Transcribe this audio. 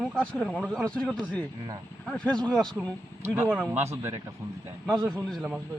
কাজ করে খাবো, আমরা চুরি করতেছি? না। আমি ফেসবুকে কাজ করবো, ভিডিও বানাবো। মাসুদদের একটা ফোন দিতে। মাসুদ ফোন দিয়েছিলাম, মাসুদ।